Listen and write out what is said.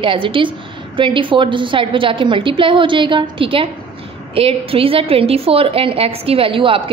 As it is, 24 दूसरी side पे जाके मल्टीप्लाई हो जाएगा, ठीक है। 8 3 ज़ा 24 एंड x की वैल्यू आपके।